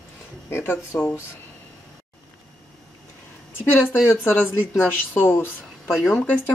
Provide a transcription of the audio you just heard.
этот соус. Теперь остается разлить наш соус по емкостям.